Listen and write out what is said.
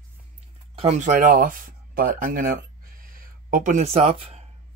Comes right off, but I'm gonna open this up.